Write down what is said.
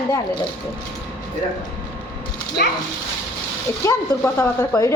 দেন এটা। কেন তোর কথাবার্তা কয়?